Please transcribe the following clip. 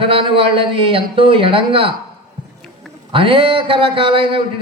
వాళ్ళని ఎంతో ఎడంగా అనేక రకాలైనటువంటి.